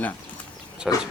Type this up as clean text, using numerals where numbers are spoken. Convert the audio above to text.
না। আচ্ছা।